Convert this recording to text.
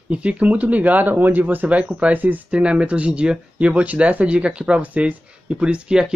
E fique muito ligado onde você vai comprar esses treinamentos hoje em dia. E eu vou te dar essa dica aqui pra vocês. E por isso que aqui.